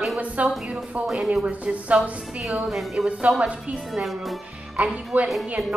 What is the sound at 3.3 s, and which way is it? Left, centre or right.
Speech, right.